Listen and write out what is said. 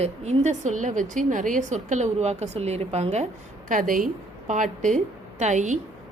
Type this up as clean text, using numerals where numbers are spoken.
இந்த சொல்லை வச்சு நிறைய சொற்களை உருவாக்க சொல்லியிருப்பாங்க. கதை, பாட்டு, தை.